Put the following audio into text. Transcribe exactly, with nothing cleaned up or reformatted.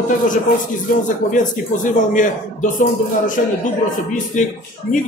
Tego, że Polski Związek Łowiecki pozywał mnie do sądu o naruszenie dóbr osobistych. Nigdy.